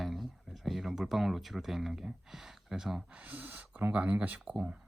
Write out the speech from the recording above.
그래서 이런 물방울 노치로 되어 있는 게 그래서 그런 거 아닌가 싶고.